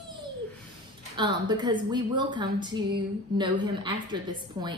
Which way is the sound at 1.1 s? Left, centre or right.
Centre.